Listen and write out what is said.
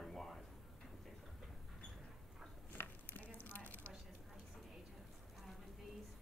Wise and things like that. I guess my question is purchasing agents, with these.